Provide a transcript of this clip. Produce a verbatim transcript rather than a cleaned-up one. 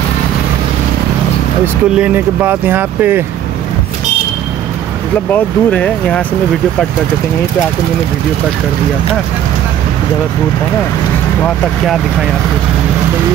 और इसको लेने के बाद यहाँ पे मतलब बहुत दूर है, यहाँ से मैं वीडियो कट कर देता हूँ। यहीं पे आके मैंने वीडियो कट कर दिया था, ज़्यादा दूर था ना, वहाँ तक क्या दिखाएं आपको। तो।